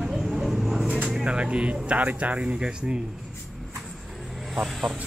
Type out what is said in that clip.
Kita lagi cari-cari nih guys nih. Part-part.